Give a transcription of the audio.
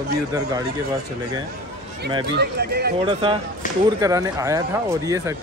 अभी उधर गाड़ी के पास चले गए। मैं भी थोड़ा सा टूर कराने आया था और ये।